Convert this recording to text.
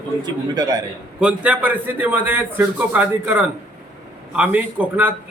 तुमची भूमिका काय राहील? कोणत्या परिस्थितीमध्ये सिडको प्राधिकरण आम्ही कोकणात.